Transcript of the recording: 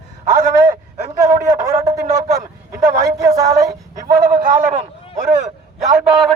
ஆகவே எங்களுடைய போராட்டத்தின் நோக்கம், இந்த வைத்தியசாலை இவ்வளவு காலமும் ஒரு யாழ்.